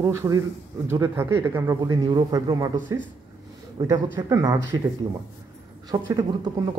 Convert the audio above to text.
পুরো শরীর জুড়ে থাকে, এটাকে আমরা বলি নিউরোফাইব্রোমাটোসিস। এটা হচ্ছে একটা নার্ভ শিটের টিউমার। সবচেয়ে গুরুত্বপূর্ণ।